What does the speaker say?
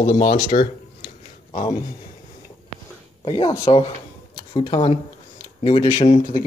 The monster. But yeah, so Futon, new addition to the